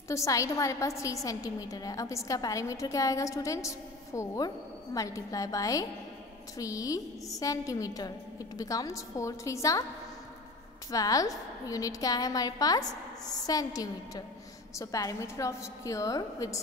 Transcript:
तो साइड हमारे पास 3 सेंटीमीटर है। अब इसका पैरामीटर क्या आएगा students? 4 multiply by 3 centimetre, it becomes 4 3 12। Unit क्या है हमारे पास? Centimetre. So perimeter of square with